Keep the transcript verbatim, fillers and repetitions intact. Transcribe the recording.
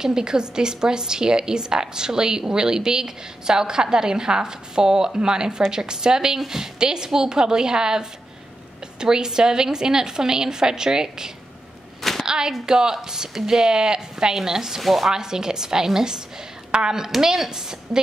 Because this breast here is actually really big, so I'll cut that in half for mine and Frederick's serving. This will probably have three servings in it for me and Frederick. I got their famous, well, I think it's famous, um, mince.